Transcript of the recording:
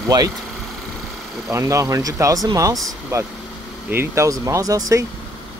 White with under 100,000 miles, about 80,000 miles I'll say.